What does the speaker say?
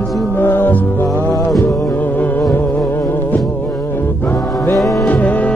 You must borrow.